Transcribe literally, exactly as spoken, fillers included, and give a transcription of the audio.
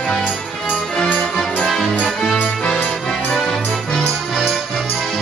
(no speech)